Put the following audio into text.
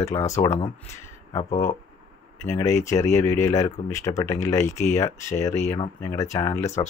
Class തുടങ്ങും. അപ്പോൾ ഞങ്ങളുടെ ഈ ചെറിയ വീഡിയോ എല്ലാവർക്കും ഇഷ്ടപ്പെട്ടെങ്കിൽ ലൈക്ക് ചെയ്യുക, ഷെയർ ചെയ്യണം, ഞങ്ങളുടെ ചാനൽ.